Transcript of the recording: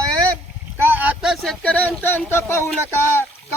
साहेब, का आता शेतकऱ्यांचा अंत पाहू नका.